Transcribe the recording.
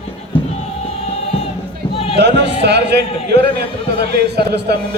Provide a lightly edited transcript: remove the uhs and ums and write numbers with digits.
Dhanush sergeant ಇವರ ನೇತೃತ್ವದಲ್ಲಿ ಸಲ್ಲಿಸ್ತಾ ಮುಂದೆ.